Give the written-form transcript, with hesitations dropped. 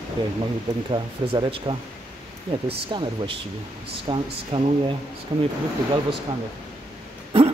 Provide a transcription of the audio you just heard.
Jak maluteńka frezareczka. Nie, to jest skaner właściwie. Skanuje produkty, galwoskaner.